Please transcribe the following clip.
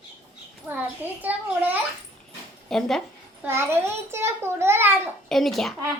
മറവി ഇച്ചിരി കൂടുതലാ. എന്താ? മറവി ഇച്ചിരി കൂടുതലാണ്. എനിക്കാ?